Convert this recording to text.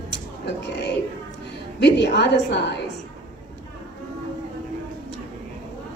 Okay. With the other side.